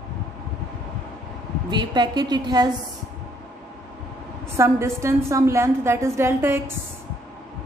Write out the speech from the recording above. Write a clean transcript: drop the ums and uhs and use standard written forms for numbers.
Wave packet, it has some distance, some length, that is delta x.